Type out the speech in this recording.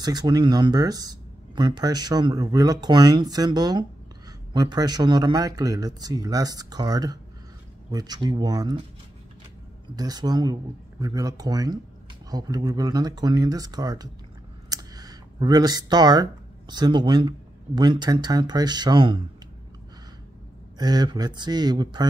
6 winning numbers. Win price shown, reveal a coin symbol. Win price shown automatically. Let's see, last card, which we won. This one, we reveal a coin. Hopefully we reveal another coin in this card. Reveal a star symbol, win 10 times price shown. If, let's see, we